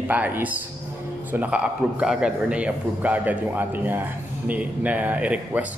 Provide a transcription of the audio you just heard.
PAIS. So naka-approve ka agad or nai-approve ka agad yung ating na i-request.